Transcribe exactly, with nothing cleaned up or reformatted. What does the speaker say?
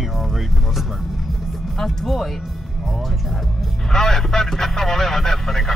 Ovaj, posle. Al tvoj? Hoću. Zdrave, stanite samo levo, desno, neka.